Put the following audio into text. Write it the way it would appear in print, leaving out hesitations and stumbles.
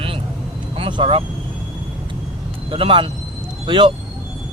Ang masarap. Ito naman, tuyo.